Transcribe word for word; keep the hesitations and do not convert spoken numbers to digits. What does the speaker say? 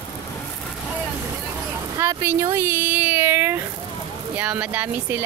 Happy New Year! Yeah, madami sila.